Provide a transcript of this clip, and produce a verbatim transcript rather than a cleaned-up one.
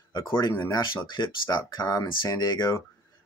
According to national eclipse dot com in San Diego,